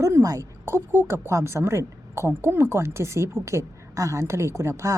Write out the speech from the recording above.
รุ่นใหม่ควบคู่กับความสำเร็จของกุ้งมังกรเจ็ดสีภูเก็ต อาหารทะเลคุณภาพ